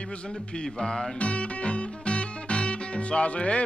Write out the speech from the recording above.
Was in the pea vine. So I said, hey,